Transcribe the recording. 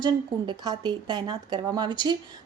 કુંડ ખાતે તૈનાત કરવામાં આવી છે.